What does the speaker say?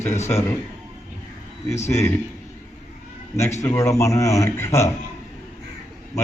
చేశారు. తీసి నెక్స్ట్ కూడా మనం ఇక్కడ.